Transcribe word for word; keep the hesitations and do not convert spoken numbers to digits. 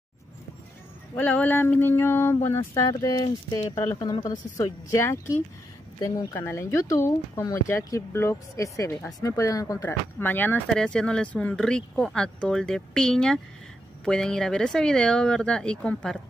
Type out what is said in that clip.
Hola, hola mis niños, buenas tardes. Este, para los que no me conocen, soy Jackie. Tengo un canal en YouTube como Jackie Vlogs S B, así me pueden encontrar. Mañana estaré haciéndoles un rico atol de piña. Pueden ir a ver ese video, ¿verdad? Y compartir.